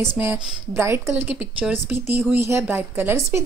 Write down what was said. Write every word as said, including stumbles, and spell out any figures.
इसमें bright colour की pictures भी दी हुई है, ब्राइट कलर्स भी।